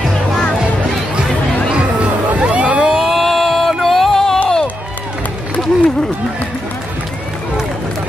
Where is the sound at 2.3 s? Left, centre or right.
Right.